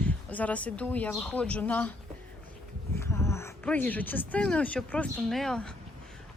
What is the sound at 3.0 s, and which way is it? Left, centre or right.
Speech, centre.